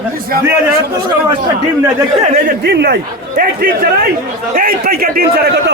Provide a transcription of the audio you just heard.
2000 মাছটা ডিম নাই, দেখছেন? এই যে ডিম নাই, এই ডিম ছাড়াই, এই পাইকার ডিম ছাড়া কত?